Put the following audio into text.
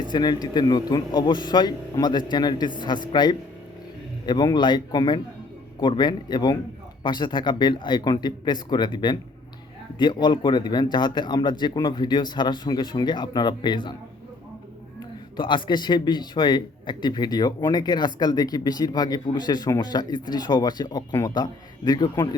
চ্যানেলটিতে নতুন, অবশ্যই আমাদের চ্যানেলটি সাবস্ক্রাইব এবং লাইক কমেন্ট করবেন এবং পাশে থাকা বেল আইকনটি প্রেস করে দিবেন, দিয়ে অল করে দিবেন, যাহাতে আমরা যে কোনো ভিডিও ছাড়ার সঙ্গে সঙ্গে আপনারা পেয়ে যান। তো আজকে সে বিষয়ে একটি ভিডিও। অনেকের আজকাল দেখি বেশিরভাগই পুরুষের সমস্যা স্ত্রী সহবাসে অক্ষমতা, দীর্ঘক্ষণ।